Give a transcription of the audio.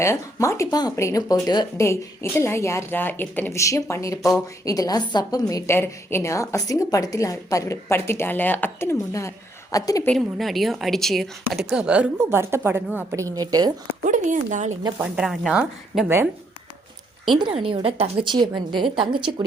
மாட்டிப்பான் அப்படின்னு போது, டேய் இதெல்லாம் யாரா, எத்தனை விஷயம் பண்ணியிருப்போம், இதெல்லாம் சப்ப மீட்டர், ஏன்னா அசிங்கப்படுத்திட்டால அத்தனை பேர் முன்னாடியும் அடிச்சு அதுக்கு அவ ரொம்ப வருத்தப்படணும் அப்படின்னுட்டு உடனே அந்த ஆள் என்ன பண்ணுறான்னா, நம்ம இந்திராணியோட தங்கச்சியை வந்து தங்கச்சி.